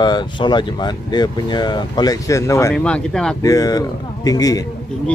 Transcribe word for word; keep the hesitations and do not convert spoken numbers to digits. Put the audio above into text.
Solat Jumaat dia punya collection tu kan. Memang kita ngaku dia itu tinggi. Tinggi.